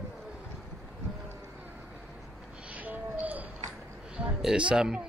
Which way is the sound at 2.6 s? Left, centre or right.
Right.